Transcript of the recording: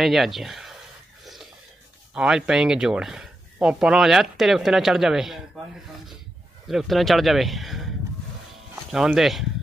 जी आज पेंगे जोड़। ओ परां जा, तेरे उत्ते ना चढ़ जावे, तेरे उत्ते ना चढ़ जावे। जान दे।